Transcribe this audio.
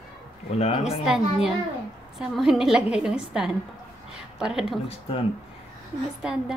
Yung Wala nang stand niya. Saan mo nilagay yung stand? Para doon. Stand. Yung stand.